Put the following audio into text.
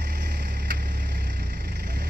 (no speech)